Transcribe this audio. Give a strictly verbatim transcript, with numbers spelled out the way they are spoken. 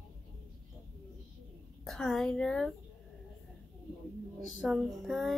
Kind of. Sometimes.